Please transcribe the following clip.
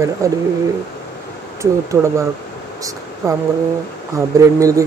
अरे जो थोड़ा बार काम करो। हाँ ब्रेड मिल गई।